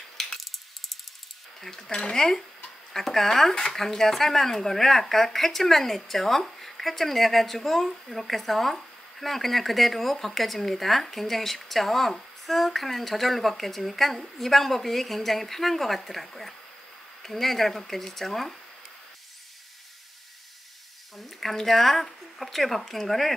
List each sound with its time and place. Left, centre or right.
0.2 s coin: centre
1.6 s speech: centre
21.2 s speech: centre